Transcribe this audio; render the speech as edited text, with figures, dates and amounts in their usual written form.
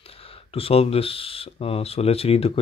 To solve this, so let's read the